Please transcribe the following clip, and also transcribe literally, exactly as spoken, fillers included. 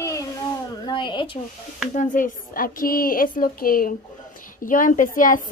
No, no he hecho. Entonces aquí es lo que yo empecé a hacer.